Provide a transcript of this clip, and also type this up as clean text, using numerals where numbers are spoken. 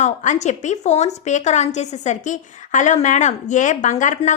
అని చెప్పి phone speaker on చేసేసరికి, హలో మేడం, ఏ బంగారపు.